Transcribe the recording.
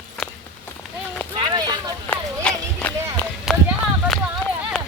તો જ્યાં બધું આવે.